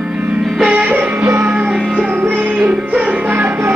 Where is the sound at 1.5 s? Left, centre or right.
Centre; by 2.6 s right.